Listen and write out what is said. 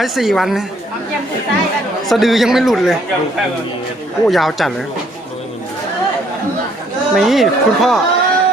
4 วันนะ สะดือยังไม่หลุดเลย โอ้ยาวจัดเลย นี่คุณพ่อ